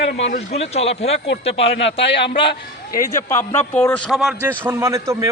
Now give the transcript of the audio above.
মানুষগুলো চলাফেরা করতে পারে না। তাই আমরা এই যে পাবনা পৌরসভার যে সম্মানিত মেয়র।